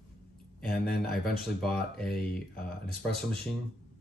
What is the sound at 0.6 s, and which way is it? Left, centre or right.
Speech, centre.